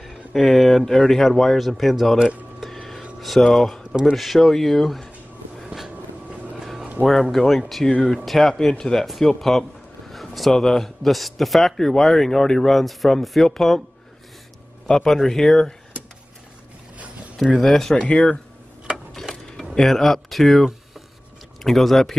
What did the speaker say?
and I already had wires and pins on it. So I'm going to show you where I'm going to tap into that fuel pump. So the factory wiring already runs from the fuel pump up under here, through this right here, and up to, it goes up here.